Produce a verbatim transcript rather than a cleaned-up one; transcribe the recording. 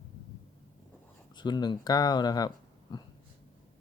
ศูนย์หนึ่งเก้า นะครับ